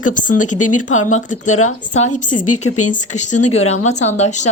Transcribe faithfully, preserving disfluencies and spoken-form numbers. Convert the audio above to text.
Kapısındaki demir parmaklıklara sahipsiz bir köpeğin sıkıştığını gören vatandaşlar.